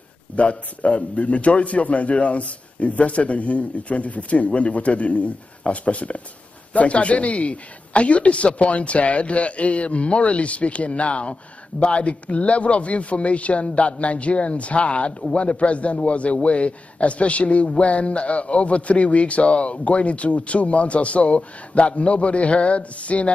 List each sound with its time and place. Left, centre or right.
0.4 s a man's voice: left